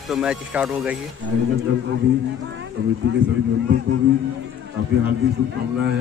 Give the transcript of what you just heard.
तो match start हो गई है। आयोजकगण को भी, कमेटी के सभी मेंबर को भी काफी हार्दिक शुभकामनाएं।